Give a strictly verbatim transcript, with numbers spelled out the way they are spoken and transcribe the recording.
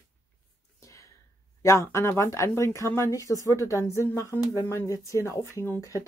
Ja, an der Wand anbringen kann man nicht. Das würde dann Sinn machen, wenn man jetzt hier eine Aufhängung hätte.